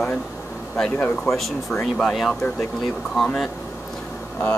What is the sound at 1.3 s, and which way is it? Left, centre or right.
Speech, left.